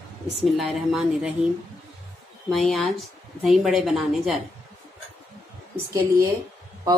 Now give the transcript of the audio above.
बिस्मिल्लाहिर्रहमानिर्रहीम। मैं आज दही बड़े बनाने जा रही हूँ। इसके लिए।